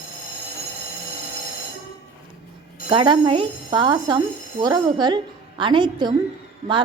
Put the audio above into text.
கடமை, பாசம், உறவுகள் அனைத்தும்.